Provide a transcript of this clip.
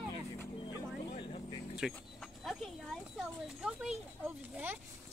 Three. Okay guys, so we're going over there.